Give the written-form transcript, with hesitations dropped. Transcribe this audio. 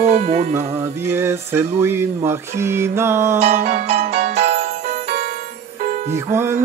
Como nadie se lo imagina. Igual.